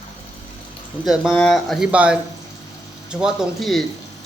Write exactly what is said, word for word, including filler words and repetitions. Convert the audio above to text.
ผมจะมาอธิบาย เฉพาะตรงที่